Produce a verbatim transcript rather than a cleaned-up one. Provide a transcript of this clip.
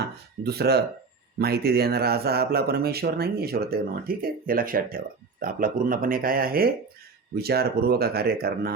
दुसरं माहिती देणारा असा आपला परमेश्वर नाही आहे श्रोते. ठीक आहे, हे लक्षात ठेवा. तर आपला पूर्णपणे काय आहे? विचारपूर्वक कार्य करणार.